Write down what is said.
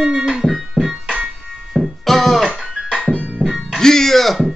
Yeah.